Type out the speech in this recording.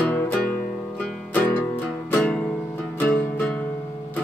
(no speech)